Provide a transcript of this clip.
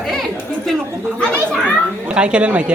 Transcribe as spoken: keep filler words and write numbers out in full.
काय केलं माहिती?